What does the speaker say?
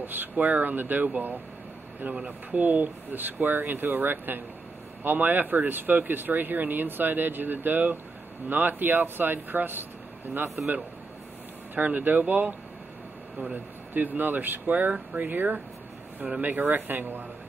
Square on the dough ball, and I'm going to pull the square into a rectangle. All my effort is focused right here on the inside edge of the dough, not the outside crust and not the middle. Turn the dough ball. I'm going to do another square right here. I'm going to make a rectangle out of it.